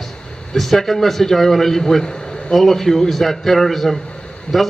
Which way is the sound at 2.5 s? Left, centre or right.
Centre.